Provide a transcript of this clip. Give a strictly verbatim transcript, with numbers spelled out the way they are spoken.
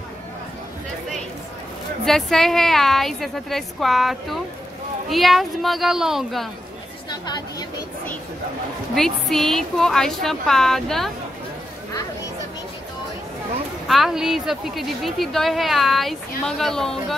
dezesseis. dezesseis reais essa três quatro. E as de manga longa? Essa estampadinha vinte e cinco. vinte e cinco, a estampada. A lisa vinte e dois. A lisa fica de vinte e dois reais, manga longa.